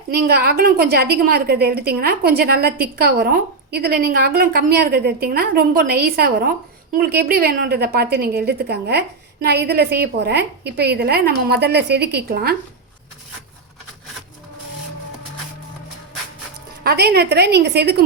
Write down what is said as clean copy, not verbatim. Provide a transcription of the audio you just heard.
நீங்கள் அகலம் கொஞ்சம் அதிகமாக இருக்கிறத எடுத்திங்கன்னா கொஞ்சம் நல்லா திக்காக வரும். இதில் நீங்கள் அகலம் கம்மியாக இருக்கிறத எடுத்திங்கன்னா ரொம்ப நைஸாக வரும். உங்களுக்கு எப்படி வேணுன்றதை பார்த்து நீங்கள் எடுத்துக்கோங்க. நான் இதில் செய்ய போகிறேன். இப்போ இதில் நம்ம முதல்ல செதுக்கிக்கலாம். அதே நேரத்தில் நீங்கள் செதுக்கும்